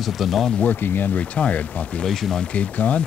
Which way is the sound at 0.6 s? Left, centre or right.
Left.